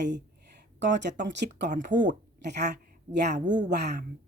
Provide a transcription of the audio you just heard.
ก็จะต้องคิดก่อนพูดนะคะ อย่าวู่วาม